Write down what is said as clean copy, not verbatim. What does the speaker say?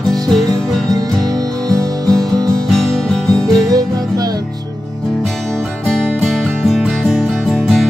Silver Rune.